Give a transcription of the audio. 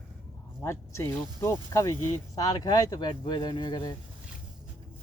আচ্ছা, টোপ খাবি কি? সার খাই তো পেট বয়ে দেয় এখানে।